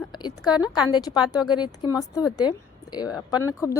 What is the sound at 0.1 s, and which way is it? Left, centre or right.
Speech, centre.